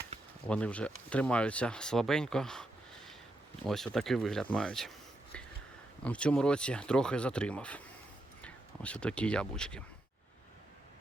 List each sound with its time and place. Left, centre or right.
0.1 s a sound: right
0.4 s speech: centre
6.1 s speech: centre